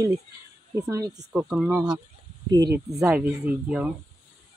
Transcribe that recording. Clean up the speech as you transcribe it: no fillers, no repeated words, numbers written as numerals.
И смотрите, сколько много перед завязей делал.